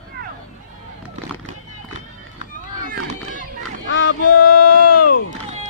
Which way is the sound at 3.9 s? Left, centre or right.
Left.